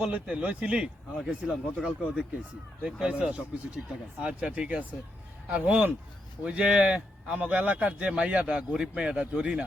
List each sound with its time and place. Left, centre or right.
0.1 s speech: centre